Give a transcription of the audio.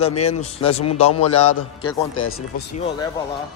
Menos, nós vamos dar uma olhada o que acontece. Ele falou assim, ó, leva lá.